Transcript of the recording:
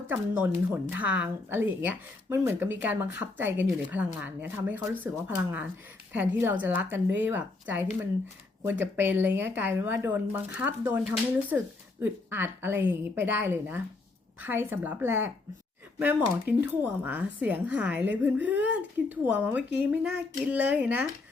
จำนนหนทางอะไรอย่างเงี้ย มันเหมือนกับมีการบังคับใจกันอยู่ในพลังงานเนี้ยทำให้เขารู้สึกว่าพลังงาน แทนที่เราจะรักกันด้วยแบบใจที่มันควรจะเป็นอะไรเงี้ยกลายเป็นว่าโดนบังคับโดนทำให้รู้สึกอึดอัดอะไรอย่างนี้ไปได้เลยนะไพ่สำรับแรก แม่หมอกินถั่วมา เสียงหายเลยเพื่อนๆ กินถั่วมาเมื่อกี้ไม่น่ากินเลยนะ